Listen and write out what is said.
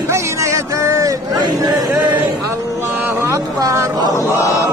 بين يديك، بين يديك. الله أكبر. الله.